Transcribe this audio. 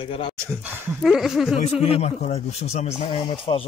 W wojsku nie ma kolegów, są same znajome twarze.